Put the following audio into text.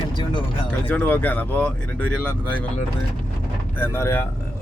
കളിച്ചുകൊണ്ട് പോക്കാണ്. അപ്പോൾ രണ്ടുപേരെല്ലാം ഇവരുടെ അടുത്ത് എന്താ പറയുക.